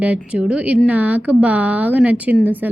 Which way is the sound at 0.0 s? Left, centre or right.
Centre.